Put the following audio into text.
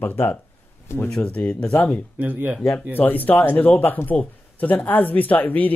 Baghdad, which was the Nizami. Yeah. So it started, and it was all back and forth. So then as we started reading